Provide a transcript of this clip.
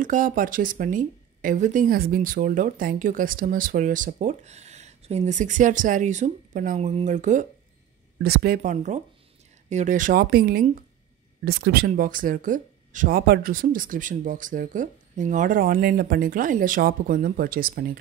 பல்காக பர்ச்சேஸ் பண்ணி everything has been sold out. Thank you customers for your support. So இந்த 6 yard சாரீஸும் இப்போ நான் உங்களுக்கு டிஸ்பிளே பண்ணுறோம். இதோடைய shopping link description பாக்ஸில் இருக்குது. ஷாப் அட்ரஸும் டிஸ்கிரிப்ஷன் பாக்ஸில் இருக்குது. நீங்கள் ஆர்டர் ஆன்லைனில் பண்ணிக்கலாம், இல்லை ஷாப்புக்கு வந்தும் பர்ச்சேஸ் பண்ணிக்கலாம்.